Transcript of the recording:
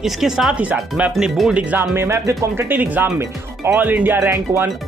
इसके साथ ही साथ मैं अपने बोर्ड एग्जाम में, मैं अपने कॉम्पिटिटिव एग्जाम में all India rank 1,